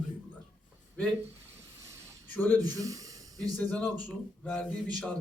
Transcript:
Duygular. Ve şöyle düşün, bir Sezen Aksu verdiği bir şarkı.